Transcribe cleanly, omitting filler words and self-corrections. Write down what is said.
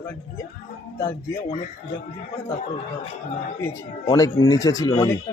গিয়ে তার গিয়ে অনেক খোঁজাখুঁজির পরে তারপরে উদ্ধার পেয়েছি। অনেক নিচে ছিল নাকি? অনেকটা।